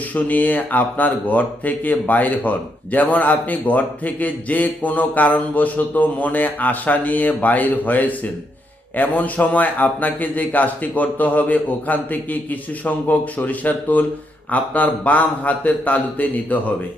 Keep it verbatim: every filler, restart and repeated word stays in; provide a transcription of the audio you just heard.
নিয়ে আপনার ঘর থেকে বাইর হন, যেমন আপনি ঘর থেকে যে কোনো কারণবশত মনে আশা নিয়ে বাইর হয়েছেন, এমন সময় আপনাকে যে কাজটি করতে হবে, ওখান থেকে কিছু সংখ্যক সরিষার তেল আপনার বাম হাতের তালুতে নিতে হবে।